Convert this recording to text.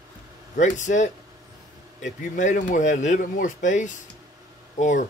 Great set. If you made them where it had a little bit more space, or